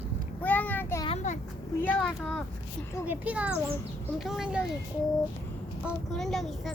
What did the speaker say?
고양이한테 한번 물려와서 이쪽에 피가 엄청난 적이 있고 그런 적이 있어서.